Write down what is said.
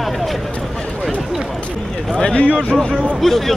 Ее же уже.